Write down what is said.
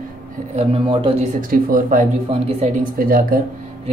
अपने Moto G64 5G phone की settings पे जाकर।